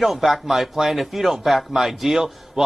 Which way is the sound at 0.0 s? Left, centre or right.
Centre.